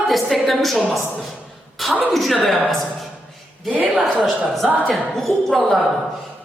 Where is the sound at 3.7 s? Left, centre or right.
Right.